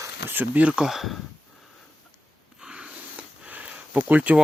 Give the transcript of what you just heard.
Ось бірка. По культиватору.